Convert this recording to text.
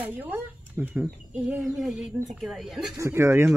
Ayuda. Y mira, Jaden se queda viendo. Se queda viendo.